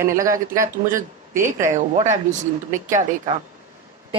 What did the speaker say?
कहने लगा कि क्या तुम मुझे देख रहे हो? What have you seen? तुमने क्या देखा?